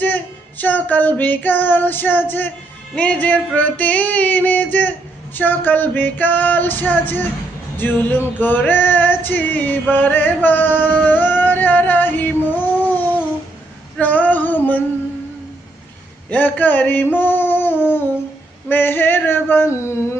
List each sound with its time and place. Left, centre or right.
0.6 s music: left
9.9 s male singing: left
16.3 s a sound: left
18.7 s male singing: left